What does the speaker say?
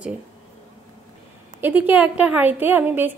এদিকে একটা হাঁড়িতে আমি বেশ